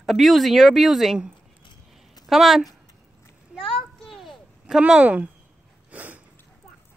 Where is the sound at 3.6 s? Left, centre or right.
Centre.